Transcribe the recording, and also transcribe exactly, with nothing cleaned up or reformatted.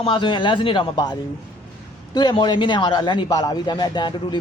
မှာဆိုရင် alarm စနစ်တော့မပါသေးဘူး။သူ့ရဲ့ model မြင့်တဲ့ဟာတော့ alarm တွေပါလာပြီ။ဒါပေမဲ့အသံတူတူလေး။